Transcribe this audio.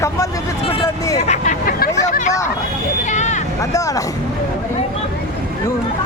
కమ్మలు చూపించుకుంటుంది. అమ్మా అర్థం నువ్వు.